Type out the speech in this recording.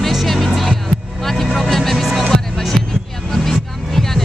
მე შემიძლია მათი პრობლემების მოგვარება, შემიძლია ქვეყნის გამთლიანება.